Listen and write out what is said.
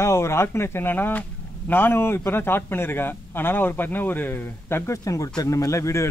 ஒரு ஹாப்பினஸ் என்னன்னா, நானும் இப்போ தான் ஸ்டார்ட் பண்ணியிருக்கேன். அதனால் அவர் பார்த்தீங்கன்னா ஒரு சஜஷன் கொடுத்தாரு, இந்த மாதிரிலாம் வீடியோ.